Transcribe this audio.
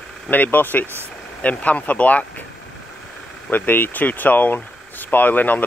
Minibus, it's in Panther Black with the two-tone spoiling on the